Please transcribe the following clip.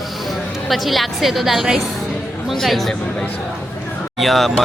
પછી લાગશે તો દાલ રાઈસ મંગાવીશું. છેલ્લે મંગાવીશું. અહીંયા.